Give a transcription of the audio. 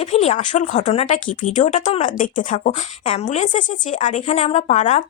ফেলি আসল ঘটনাটা কি, ভিডিওটা তোমরা দেখতে থাকো। অ্যাম্বুলেন্স এসেছে আর এখানে আমরা পাড়া।